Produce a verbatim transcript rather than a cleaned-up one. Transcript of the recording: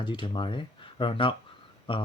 ကြီးတင်ပါတယ်အဲ့တော့နောက်အာ